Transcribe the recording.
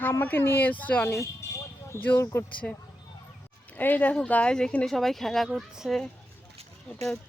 আমাকে নিয়ে এসছে অনেক জোর করছে। এই দেখো গাইজ, এখানে সবাই খেলা করছে। এটা।